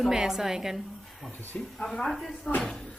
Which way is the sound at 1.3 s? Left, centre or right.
Left.